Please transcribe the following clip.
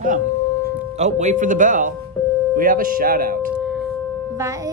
Oh, wait for the bell. We have a shout out.